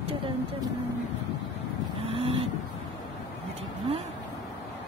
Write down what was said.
Charan, charan. Yan. O, diba?